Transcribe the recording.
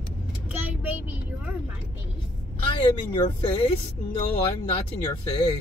Guys, maybe you're in my face. I am in your face? No, I'm not in your face.